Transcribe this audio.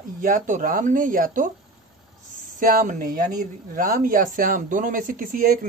या तो राम ने या तो श्याम ने, यानी राम या श्याम दोनों में से किसी एक।